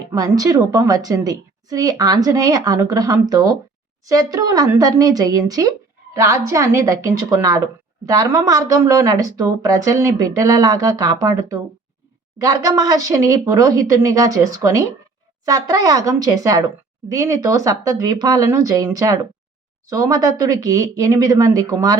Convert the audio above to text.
మంచి రూపం వచ్చింది. శ్రీ ఆంజనేయ అనుగ్రహంతో శత్రువులందరినీ జయించి రాజ్యాన్ని దక్కించుకున్నాడు. ధర్మ మార్గంలో నడుస్తూ ప్రజల్ని బిడ్డలలాగా కాపాడుతూ గర్గ మహర్షిని పురోహితునిగా చేసుకొని సత్రయాగం చేశాడు. దీనితో సప్తద్వీపాలను జయించాడు. సోమదత్తుడికి 8 మంది కుమారులు.